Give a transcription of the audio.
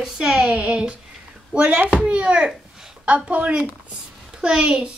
Say is whatever your opponent plays.